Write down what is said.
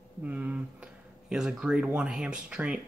He has a grade 1 hamstring.